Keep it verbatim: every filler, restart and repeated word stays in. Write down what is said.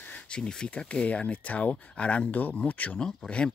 Significa que han estado arando mucho, ¿no? Por ejemplo.